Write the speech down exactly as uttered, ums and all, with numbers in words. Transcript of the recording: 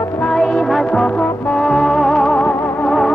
ថ្លៃហើយអស់បង។